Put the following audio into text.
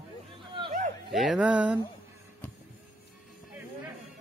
Pena.